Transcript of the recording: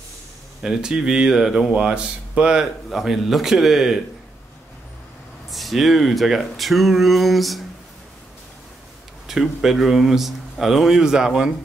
And a TV that I don't watch. But, I mean, look at it. It's huge. I got two rooms, two bedrooms. I don't use that one.